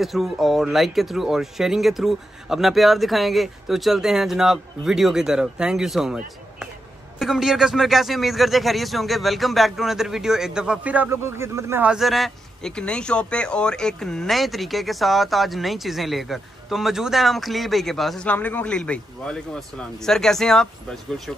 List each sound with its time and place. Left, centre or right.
0.0 s a man's voice: centre